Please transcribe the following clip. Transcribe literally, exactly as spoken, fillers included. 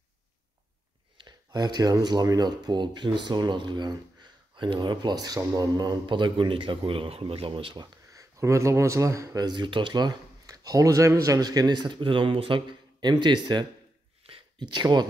Oyoq tiylarimiz laminat pol, plintuslar o'rnatilgan. Aynalari plastik ramlardan, podokонникlar qo'yilgan, hurmatli obunachilar. Hurmatli obunachilar va aziz yurtdoshlar, hovli joyimiz joylashganini eslatib o'tadigan bo'lsak, M T S'da ikki qavatli.